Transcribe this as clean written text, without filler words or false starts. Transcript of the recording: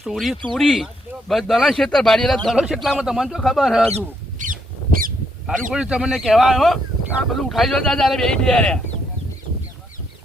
ચોરી ચોરી બસ દલા ક્ષેત્ર ભાડી એટલે દલો ક્ષેત્રમાં તમને તો ખબર હે હજુ. સારું કર્યું તમને કહેવા આવ્યો. આ બધું ઉઠાઈ જતા તારે બે બે રે.